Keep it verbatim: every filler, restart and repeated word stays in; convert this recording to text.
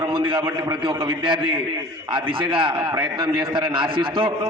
ఉంది కాబట్టి ప్రతి ఒక్క విద్యార్థి ఆ దిశగా ప్రయత్నం చేస్తారని ఆశిస్తూ.